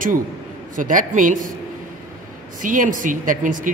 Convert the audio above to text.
2. So that means CMC, that means